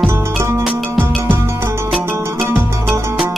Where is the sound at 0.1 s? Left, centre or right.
Right.